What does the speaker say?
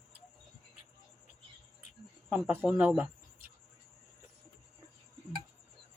Pampasunaw ba?